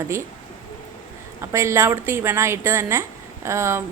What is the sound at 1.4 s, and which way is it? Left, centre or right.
A woman's voice, centre.